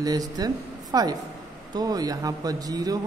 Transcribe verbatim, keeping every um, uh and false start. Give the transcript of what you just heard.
Less than five. तो यहाँ पर जीरो।